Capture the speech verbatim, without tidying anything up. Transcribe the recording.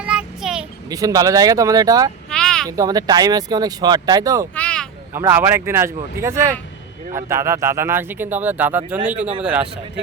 লাগছে। ভীষণ ভালো জায়গা তো আমাদের এটা। হ্যাঁ। কিন্তু আমাদের টাইম আজকে অনেক শর্ট, তাই তো? হ্যাঁ। আমরা আবার একদিন আসবো, ঠিক আছে? আর দাদা দাদা না আসলে কিন্তু আমাদের দাদার জন্যই কিন্তু আমাদের আসা, ঠিক।